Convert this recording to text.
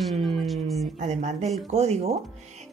Además del código,